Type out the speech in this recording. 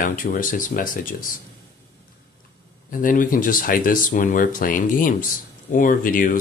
Down to where it says messages. And then we can just hide this when we're playing games or videos.